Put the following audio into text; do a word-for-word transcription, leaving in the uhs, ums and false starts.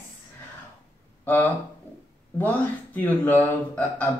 Uh, what do you love uh,